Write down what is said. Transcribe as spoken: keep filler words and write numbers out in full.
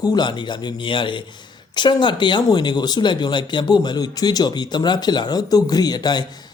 ကူးလာနေတာမျိုးမြင်ရတယ်။ Trump ကတရားမဝင်တွေကိုအစုလိုက်ပြုံလိုက်ပြန်ပို့မယ်လို့ကြွေးကြော်ပြီးသမ္မတဖြစ်လာတော့သူ့ကတိအတိုင်း။